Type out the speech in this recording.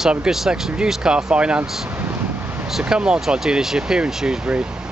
So I have a good selection of used car finance, so come along to our dealership here in Shrewsbury.